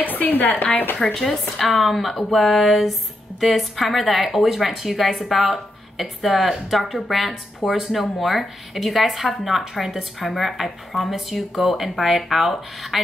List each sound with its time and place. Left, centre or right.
0.0 s a woman's voice: left
0.9 s a woman's voice: centre